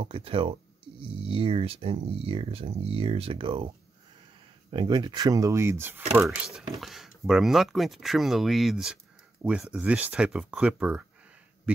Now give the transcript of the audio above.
Oukitel years and years and years ago. I'm going to trim the leads first, but I'm not going to trim the leads with this type of clipper.